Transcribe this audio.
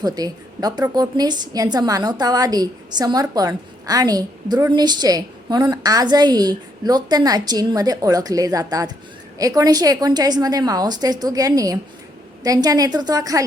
होते. डॉक्टर कोटणीस यांचं मानवतावादी समर्पण आणि दृढनिश्चय म्हणून आजही लोक त्यांना चीनमध्ये ओळखले जातात. 1939मध्ये माओ त्से तुंग यांनी त्यांच्या नेतृत्वाखाली.